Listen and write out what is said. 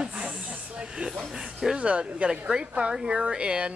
We got a great bar here in